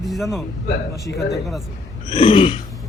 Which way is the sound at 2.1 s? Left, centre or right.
Left.